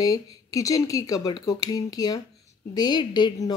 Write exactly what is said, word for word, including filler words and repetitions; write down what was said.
Kitchen की cupboard को clean किया। They did.